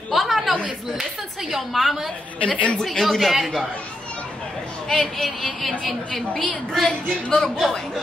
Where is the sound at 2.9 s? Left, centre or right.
Centre.